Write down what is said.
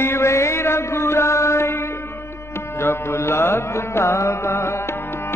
वे रघुराई जब लग धागा।